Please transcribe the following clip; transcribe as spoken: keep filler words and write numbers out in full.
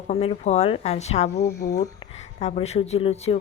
রকমের ফল আর সাবু, বুট, তারপরে সুজি লুচি।